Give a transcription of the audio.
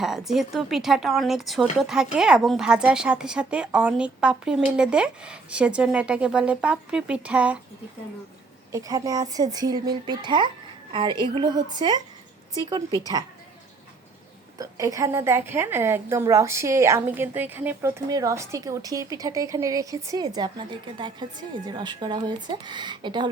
যেহেতু পিঠাটা অনেক ছোট থাকে এবং ভাজার সাথে সাথে অনেক পাপড়ি মেলে দেয়, সেজন্য এটাকে বলে পাপড়ি পিঠা। এখানে আছে ঝিলমিল পিঠা, আর এগুলো হচ্ছে চিকন পিঠা। তো এখানে দেখেন একদম রসে, আমি কিন্তু এখানে প্রথমে রস থেকে উঠিয়ে পিঠাটা এখানে রেখেছি, যে আপনাদেরকে দেখাচ্ছি, এই যে রস করা হয়েছে। এটা হলো।